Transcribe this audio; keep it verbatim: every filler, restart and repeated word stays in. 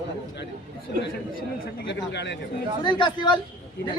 Sunil Kasliwal.